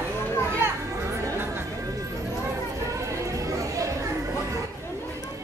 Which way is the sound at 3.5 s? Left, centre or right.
Right.